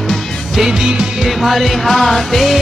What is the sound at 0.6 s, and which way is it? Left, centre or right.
Music, centre.